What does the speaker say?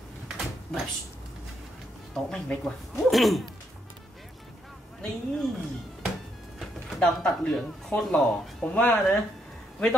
แบบ โต๊ะแม่งเล็กว่ะ นี่ ดำตัดเหลืองโคตรหล่อผมว่านะไม่